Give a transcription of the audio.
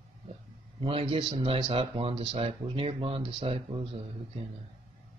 Want to get some nice hot blonde disciples, near blonde disciples who can.